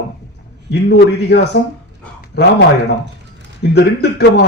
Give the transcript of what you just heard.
இன்னொரு இதிகாசம் ராமாயணம். இந்த ரெண்டுக்குமான